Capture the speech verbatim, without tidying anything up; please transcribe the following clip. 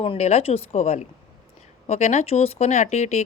ఉండేలా చూసుకోవాలి. ఓకేనా? చూసుకొని అటు ఇటు.